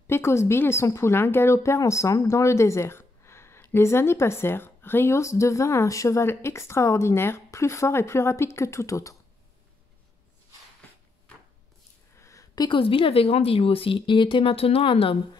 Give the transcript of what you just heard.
Pecos Bill et son poulain galopèrent ensemble dans le désert. Les années passèrent, Rios devint un cheval extraordinaire, plus fort et plus rapide que tout autre. Pecos Bill avait grandi lui aussi, il était maintenant un homme.